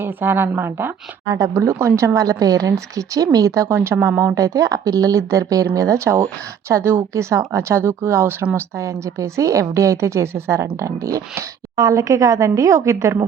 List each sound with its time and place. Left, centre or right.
0.0 s speech: right
1.3 s a woman's voice: right
4.4 s a woman's voice: right